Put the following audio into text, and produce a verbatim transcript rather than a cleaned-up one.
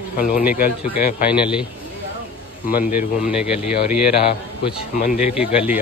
हम लोग निकल चुके हैं फाइनली मंदिर घूमने के लिए। और ये रहा कुछ मंदिर की गली।